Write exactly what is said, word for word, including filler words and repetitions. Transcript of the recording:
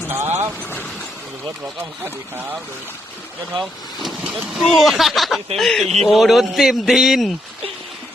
ครับ ลุงพจน์บอกก็มาดีครับดู ยศทอง โอ้ เต็มตีน โอ้โดนเต็มตีน